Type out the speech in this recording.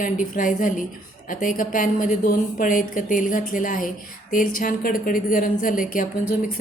अंडी फ्राय झाली. आता एका पॅनमध्ये 2 पळ्या इतकं तेल घातलेलं आहे. तेल छान कडकडीत गरम झालं की आपण जो मिक्सर